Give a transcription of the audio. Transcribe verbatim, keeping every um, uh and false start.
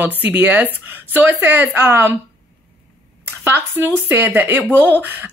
On C B S. So it says, um, Fox News said that it will